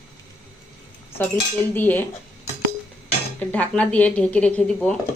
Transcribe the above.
Soybean তেল দিয়ে ঢাকনা দিয়ে ঢেকে রেখে দিব।